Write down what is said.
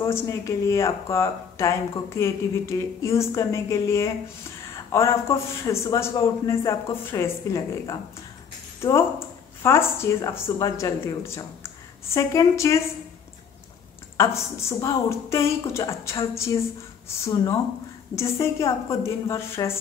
सोचने के लिए, आपका टाइम को क्रिएटिविटी यूज़ करने के लिए, और आपको सुबह सुबह उठने से आपको फ्रेश भी लगेगा। तो फर्स्ट चीज़, आप सुबह जल्दी उठ जाओ। सेकंड चीज़, आप सुबह उठते ही कुछ अच्छा चीज़ सुनो जिससे कि आपको दिन भर फ्रेश।